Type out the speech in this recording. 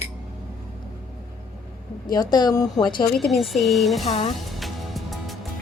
เดี๋ยวเติมหัวเชื้อวิตามินซีนะคะ